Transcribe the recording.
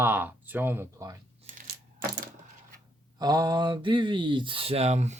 В цьому плані. Дивіться.